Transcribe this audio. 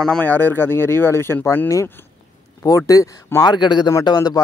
பண்ணாமல் யாரும் இருக்காதீங்க. ரீவேல்யூவேஷன் பண்ணி போட்டு மார்க் எடுக்கிறது மட்டும் வந்து.